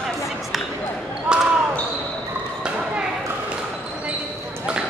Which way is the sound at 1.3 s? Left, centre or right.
Centre.